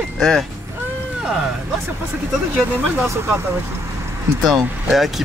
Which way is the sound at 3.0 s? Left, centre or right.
Right.